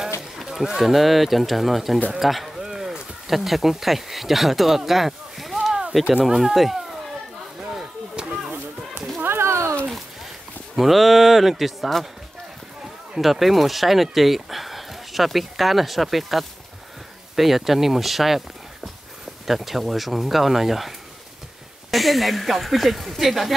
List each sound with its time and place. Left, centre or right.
0.5 s speech: centre
8.2 s a sound: centre
9.2 s a sound: right
10.8 s speech: centre
13.2 s speech: centre
19.4 s speech: centre
21.9 s speech: centre